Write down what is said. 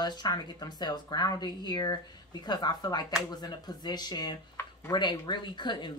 Was trying to get themselves grounded here because I feel like they was in a position where they really couldn't.